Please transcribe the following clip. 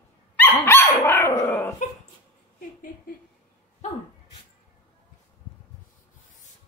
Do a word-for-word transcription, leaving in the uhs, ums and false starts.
Oh.